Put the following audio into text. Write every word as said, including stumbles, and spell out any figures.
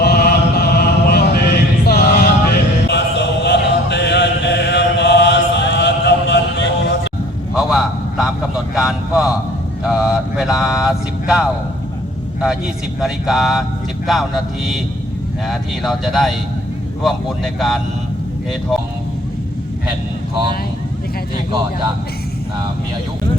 เพราะว่าตามกำหนดการก็เอ่อเวลา สิบเก้าเอ่อยี่สิบนาฬิกาสิบเก้า นาทีนะที่เราจะได้ร่วมบุญในการเททอง แผ่นทองที่ก็จะ อ่ามีอายุ